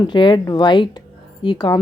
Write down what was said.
Red, white ఈ.